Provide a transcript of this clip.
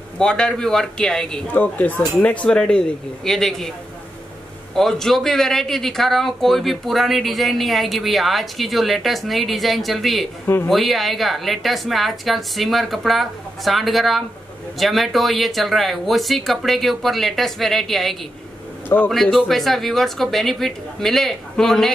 Border भी work की आएगी। Okay sir, next variety देखिए। ये देखिए, और जो भी वैरायटी दिखा रहा हूँ कोई भी पुरानी डिजाइन नहीं आएगी भैया। आज की जो लेटेस्ट नई डिजाइन चल रही है वही आएगा। लेटेस्ट में आजकल सिमर कपड़ा, 60 ग्राम, जमेटो ये चल रहा है, उसी कपड़े के ऊपर लेटेस्ट वैरायटी आएगी। अपने दो पैसा व्यूअर्स को बेनिफिट मिले तो।